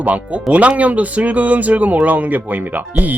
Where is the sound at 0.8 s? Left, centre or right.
Right.